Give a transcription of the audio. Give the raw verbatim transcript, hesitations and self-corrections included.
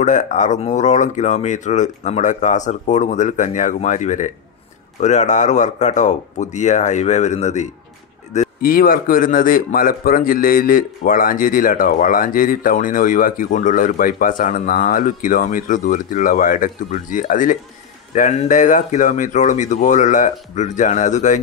അറുന്നൂറോളം കിലോമീറ്റർ നമ്മുടെ കാസർഗോഡ് മുതൽ കന്യാകുമാരി വരെ ഒരു അടാറ് വർക്കാട്ടോ പുതിയ ഹൈവേ വരുന്നത്. ഇത് ഈ വർക്ക് വരുന്നത് മലപ്പുറം ജില്ലയിൽ വളാഞ്ചേരിയിലാട്ടോ. വളാഞ്ചേരി ടൗണിനെ ഒഴിവാക്കിക്കൊണ്ടുള്ള ഒരു ബൈപ്പാസാണ്. നാല് കിലോമീറ്റർ ദൂരത്തിലുള്ള വയഡക്റ്റ് ബ്രിഡ്ജ്. അതിൽ രണ്ടേകാ കിലോമീറ്ററോളം ഇതുപോലുള്ള ബ്രിഡ്ജാണ്. അത് കഴിഞ്ഞ്.